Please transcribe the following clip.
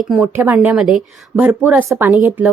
एक मोठ्या भांड्यामध्ये भरपूर असं पाणी घेतलं.